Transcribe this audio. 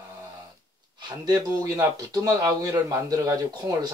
한대부국이나 부뚜막 아궁이를 만들어 가지고 콩을.